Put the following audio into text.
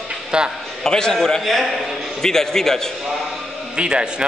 Tak. A wejdź na górę. Widać, widać. Widać, no.